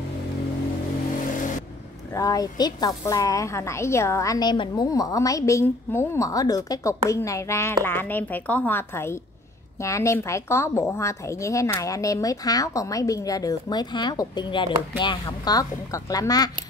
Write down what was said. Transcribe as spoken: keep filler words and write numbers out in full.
Rồi tiếp tục là hồi nãy giờ anh em mình muốn mở máy pin, muốn mở được cái cục pin này ra là anh em phải có hoa thị. Nhà anh em phải có bộ hoa thị như thế này anh em mới tháo con máy pin ra được, mới tháo cục pin ra được nha, không có cũng cực lắm á.